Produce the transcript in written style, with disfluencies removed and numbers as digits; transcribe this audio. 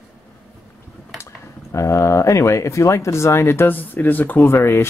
Anyway, if you like the design, it is a cool variation.